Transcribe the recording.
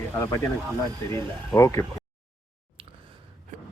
அதை பற்றி எனக்கு ஃபுல்லாக தெரியல. ஓகேப்பா.